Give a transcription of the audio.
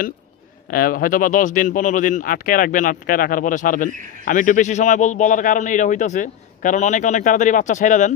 হয়তো বা 10 দিন 15 দিন আটকায় রাখবেন, আটকায় রাখার পরে সারবেন। আমি একটু বেশি সময় বলার কারণে এটা হইতেছে, কারণ অনেক অনেক তাড়াতাড়ি বাচ্চা ছাইরা দেন।